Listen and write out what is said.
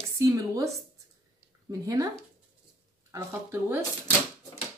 تقسيم الوسط من هنا على خط الوسط.